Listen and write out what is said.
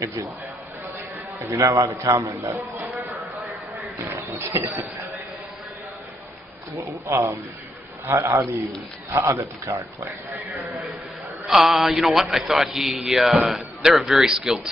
If you're not allowed to comment, that. How did Picard play? You know what? I thought they're a very skilled